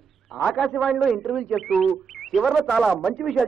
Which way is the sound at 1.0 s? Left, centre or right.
Centre.